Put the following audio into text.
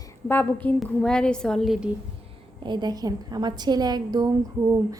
বাবু কিন্তু ঘুমায় রয়েছে অলরেডি। এই দেখেন আমার ছেলে একদম ঘুম।